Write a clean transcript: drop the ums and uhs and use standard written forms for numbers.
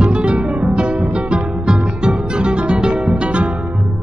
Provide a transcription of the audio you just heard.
(no speech)